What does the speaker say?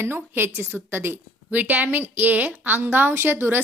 ಹೆಚ್ಚಿಸುತ್ತದೆ. Vitamin A ಅಂಗಾಂಶ.